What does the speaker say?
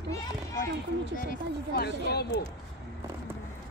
Poate fi un durere foarte.